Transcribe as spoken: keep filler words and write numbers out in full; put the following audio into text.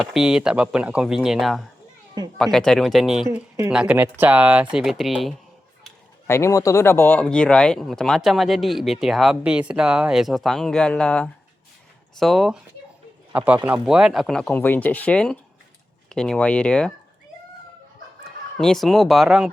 Tapi tak berapa nak convenient lah. Pakai cara macam ni. Nak kena charge si bateri. Hari ni motor tu dah bawa pergi ride. Macam-macam lah jadi. Bateri habis lah. Exhaust tanggal lah. So, apa aku nak buat? Aku nak convert injection. Okay, ni wire dia. Ni semua barang.